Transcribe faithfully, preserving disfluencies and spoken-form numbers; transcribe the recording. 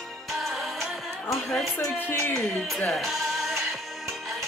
Oh, that's so cute.